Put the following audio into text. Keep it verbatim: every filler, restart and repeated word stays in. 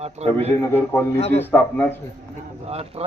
त्या विजयनगर कॉलनीची स्थापनाच.